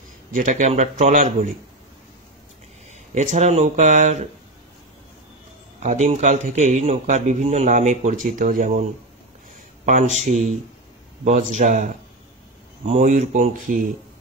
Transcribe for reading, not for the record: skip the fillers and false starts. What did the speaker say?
যেটাকে আমরা ট্রলার বলি। এছাড়া নৌকার আদিমকাল থেকেই নৌকার বিভিন্ন নামে পরিচিত, যেমন পানসি, বজরা, ময়ূরপঙ্খী।